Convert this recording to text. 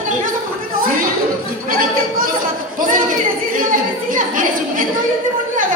Nerviosa porque no. Sí. Pero qué cosa. Pero mire, si la vecina, estoy endemoniada.